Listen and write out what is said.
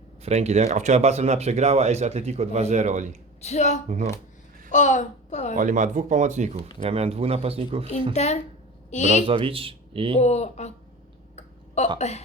Frenkie de Jong. A wczoraj Barcelona przegrała z Atletico 2-0, Oli. Co? No. O, powiedz. Oli ma dwóch pomocników. Ja miałem dwóch napastników. Inter i Brozović i O, A, O, E.